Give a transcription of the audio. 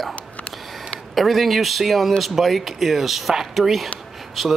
Everything you see on this bike is factory. So